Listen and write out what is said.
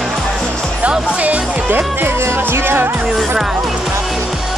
Дем тӹдӹ Ньютаун Милл Run.